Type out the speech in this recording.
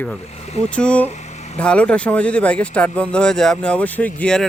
কীভাবে? উঁচু ঢাল ওঠার সময় যদি বাইকের স্টার্ট বন্ধ হয়ে যায়, আপনি অবশ্যই গিয়ারে।